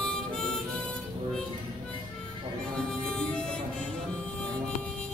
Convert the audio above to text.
Put these up on Hamlin.